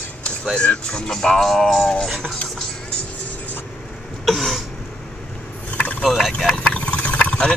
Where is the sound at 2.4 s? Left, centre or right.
Centre.